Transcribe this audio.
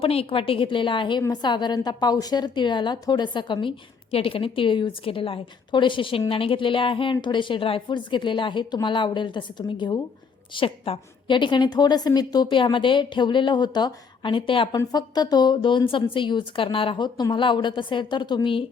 पण एक वाटी घेतलेला आहे. मग साधारणतः पावशेर तिळाला थोडंसं कमी या ठिकाणी तीळ यूज केलेला आहे. थोडेसे शेंगदाणे घेतलेले आहे आणि थोडेसे ड्रायफ्रूट्स घेतलेले आहे. तुम्हाला आवडेल तसं तुम्ही घेऊ शकता. या ठिकाणी थोडंसं मी तूप यामध्ये ठेवलेलं होतं आणि ते आपण फक्त तो 2 चमचे यूज करणार आहोत. तुम्हाला आवडत असेल तर तुम्ही.